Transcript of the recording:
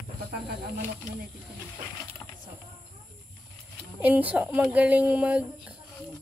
Patangkad ang manok na natin. So, Inso magaling mag.